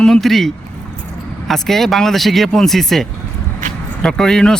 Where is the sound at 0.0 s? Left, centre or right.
Centre.